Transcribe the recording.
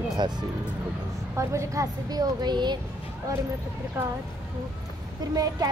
खांसी। और मुझे खांसी भी हो गई है और मैं पत्रकार हूँ। फिर मैं।